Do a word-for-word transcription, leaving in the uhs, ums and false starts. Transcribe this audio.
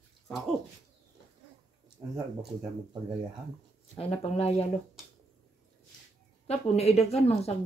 Ako. Ano ba ko sa magpagayahan? Ay na panglaya lo. Kapo ni idagan mang.